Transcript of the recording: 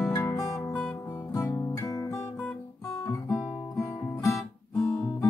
(no speech)